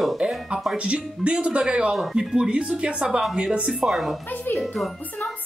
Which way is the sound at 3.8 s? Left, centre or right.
Centre.